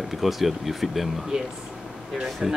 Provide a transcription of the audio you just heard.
Because you feed them. Yes. They recognize.